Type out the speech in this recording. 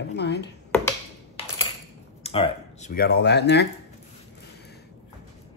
Never mind. All right, so we got all that in there.